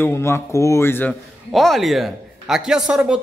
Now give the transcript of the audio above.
Numa coisa. Olha, aqui a senhora botou.